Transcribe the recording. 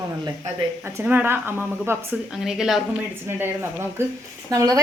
തോന്നല്ലേ? അതെ. അച്ഛന് വേട, അമ്മാമ്മക്ക് പപ്സ്, അങ്ങനെയൊക്കെ എല്ലാവർക്കും മേടിച്ചിട്ടുണ്ടായിരുന്നു. അപ്പോൾ നമുക്ക് നമ്മൾ.